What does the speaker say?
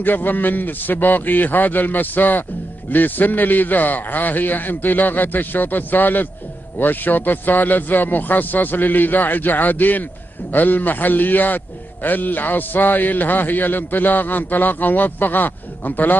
ضمن سباق هذا المساء لسن الإذاع. ها هي انطلاقة الشوط الثالث، والشوط الثالث مخصص للإذاع الجعادين المحليات الأصايل. ها هي الانطلاقة، انطلاقة موفقة، انطلاقة.